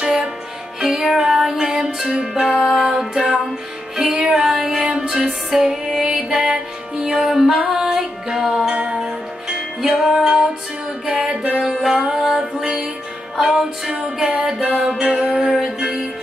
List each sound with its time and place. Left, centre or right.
0.0 s music: centre
0.7 s music: centre
5.7 s music: centre
7.2 s music: centre
8.6 s music: right
11.4 s music: centre
11.7 s music: centre
12.0 s music: centre
13.4 s music: centre
15.3 s music: centre